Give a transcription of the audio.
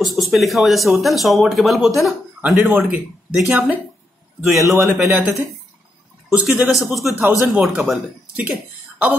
उस पर लिखा हुआ जैसे होता है ना, 100 वॉट के बल्ब होते हैं ना, 100 वॉट के, देखे आपने जो येलो वाले पहले आते थे, उसकी जगह सपोज कोई 1000 वॉट का बल्ब है, ठीक है। अब।